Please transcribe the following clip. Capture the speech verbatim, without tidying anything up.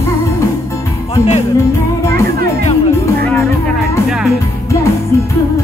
Pandai tu. Yang lagu baru kan ada.